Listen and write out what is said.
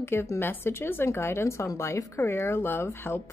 Give messages and guidance on life, career, love, help,